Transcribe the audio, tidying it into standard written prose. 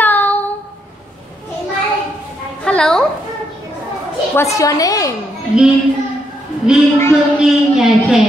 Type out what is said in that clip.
Hello. Hello. What's your name? Vin Phương Nghi, nhà trẻ.